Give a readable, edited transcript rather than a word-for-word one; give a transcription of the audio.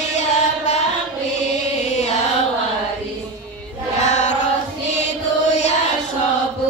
Ya Baqi ya Waris ya Rasidu ya.